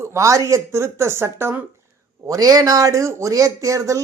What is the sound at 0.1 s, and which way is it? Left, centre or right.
Speech, right.